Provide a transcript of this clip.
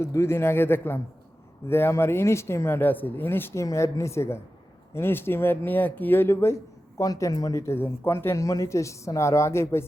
2 দিন আগে দেখলাম যে আমার ইনস্ট্রিম অ্যাড আছিল, ইনস্ট্রিম অ্যাড নিচে গা। ইনস্ট্রিম অ্যাড নিয়ে কী হইল ভাই? Content monetization. Content monetization আরও আগে পাইছি।